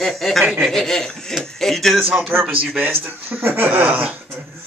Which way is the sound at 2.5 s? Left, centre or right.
Right.